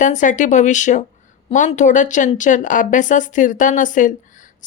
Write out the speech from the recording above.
भविष्य. मन थोडं चंचल, अभ्यासात स्थिरता नसेल.